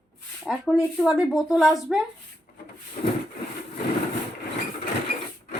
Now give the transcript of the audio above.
এখন একটু বাদে বোতল আসবে।